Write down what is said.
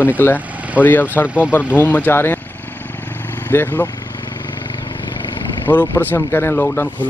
निकला है और ये अब सड़कों पर धूम मचा रहे हैं, देख लो। और ऊपर से हम कह रहे हैं लॉकडाउन खुल।